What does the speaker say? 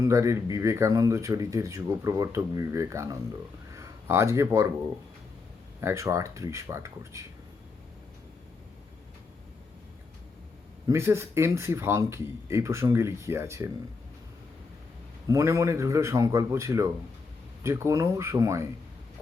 মজুমদারের বিবেকানন্দ চরিতের যুগপ্রবর্তক বিবেকানন্দ। আজকে পর্ব 138 পাঠ করছি। মিসেস MC funky এই প্রসঙ্গে লিখিয়াছেন, মনে মনে দৃঢ় সংকল্প ছিল যে কোনো সময়